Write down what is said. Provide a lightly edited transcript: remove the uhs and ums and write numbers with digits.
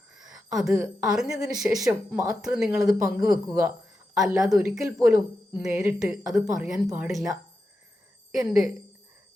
അത് അറിഞ്ഞതിന് ശേഷം മാത്രം നിങ്ങളത് പങ്കുവെക്കുക. അല്ലാതെ ഒരിക്കൽ പോലും നേരിട്ട് അത് പറയാൻ പാടില്ല. എന്റെ